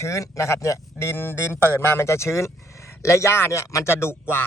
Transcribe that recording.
ชื้นนะครับเนี่ยดินเปิดมามันจะชื้น และหญ้าเนี่ยมันจะดุกว่า